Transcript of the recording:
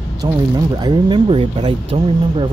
Don't remember. I remember it, but I don't remember ever.